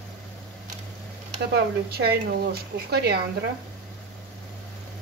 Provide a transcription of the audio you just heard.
Добавлю чайную ложку кориандра.